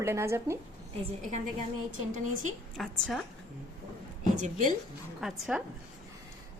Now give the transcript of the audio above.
করলেন আজ আপনি? এই যে এখান থেকে আমি এই চেনটা নিয়েছি। আচ্ছা। এই যে বিল। আচ্ছা।